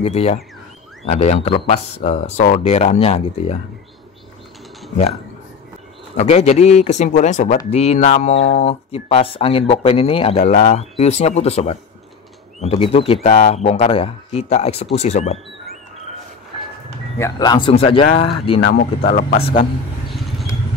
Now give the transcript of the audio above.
Gitu ya. Ada yang terlepas solderannya gitu ya. Ya. Oke, jadi kesimpulannya sobat, dinamo kipas angin Bokfen ini adalah fuse-nya putus sobat. Untuk itu kita bongkar ya, kita eksekusi sobat. Ya, langsung saja dinamo kita lepaskan.